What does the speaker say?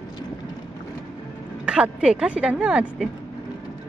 買って歌詞だなーっつって。